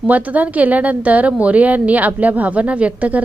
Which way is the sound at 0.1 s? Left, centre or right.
Right.